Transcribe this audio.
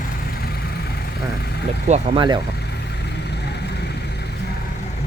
รถทัวร์เขามาแล้วครับ